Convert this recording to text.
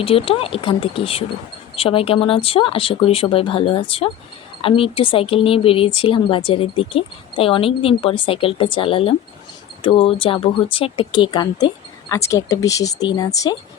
ভিডিওটা এখান থেকেই শুরু। সবাই কেমন আছো? আশা করি সবাই ভালো আছো। আমি একটু সাইকেল নিয়ে বেরিয়েছিলাম বাজারের দিকে, তাই অনেক দিন পরে সাইকেলটা চালালাম। তো যাব হচ্ছে একটা কেক আনতে। আজকে একটা বিশেষ দিন আছে।